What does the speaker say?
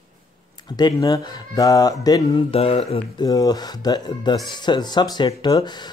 Then the subset.